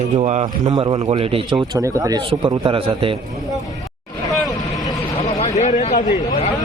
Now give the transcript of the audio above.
જો આ number 1 quality 1431 super ઉતારા સાથે. 1381.